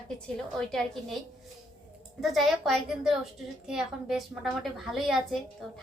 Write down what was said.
কি ছিল, ওইটা আর কি নেই। তো যাই হোক, কয়েকদিন ধরে ওষুধ টষুধ খেয়ে এখন বেশ মোটামুটি ভালোই আছে। তো।